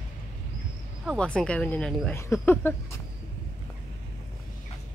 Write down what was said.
I wasn't going in anyway.